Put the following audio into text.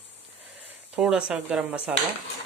थोड़ा सा गरम मसाला।